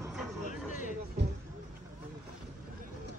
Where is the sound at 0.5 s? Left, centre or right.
Left.